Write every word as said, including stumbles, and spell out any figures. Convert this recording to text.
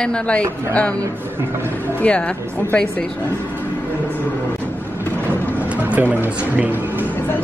Like, um, yeah, on PlayStation. I'm filming the screen.